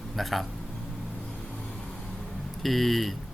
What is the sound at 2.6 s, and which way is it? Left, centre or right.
Speech, centre.